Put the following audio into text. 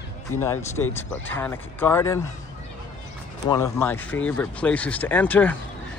The United States Botanic Garden, one of my favorite places to enter.